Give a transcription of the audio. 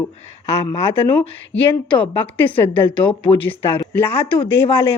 ఆ మాతను ఎంతో భక్తి శ్రద్ధలతో పూజిస్తారు. లాతు దేవాలయం.